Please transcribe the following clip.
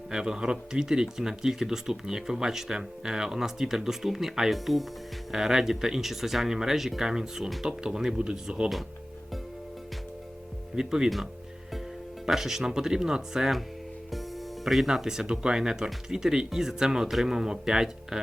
Винагород в Твіттері, які нам тільки доступні. Як ви бачите, у нас Twitter доступний, а YouTube, Reddit та інші соціальні мережі coming soon, тобто вони будуть згодом. Відповідно, перше, що нам потрібно, це приєднатися до Koii Network в Твіттері, і за це ми отримуємо 5.